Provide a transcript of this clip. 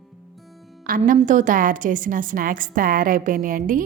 అన్నంతో తయారు చేసిన స్నాక్స్ తయారైపోయినాయండి.